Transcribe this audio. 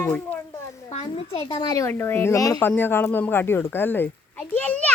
പോയി. പന്നി ചേട്ടന്മാര് കൊണ്ടുപോയി. ഇനി നമ്മൾ പന്നിയെ കാണുമ്പോൾ നമുക്ക് അടി കൊടുക്കാം അല്ലേ? അടിയല്ല.